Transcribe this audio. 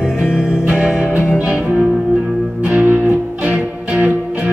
(no speech)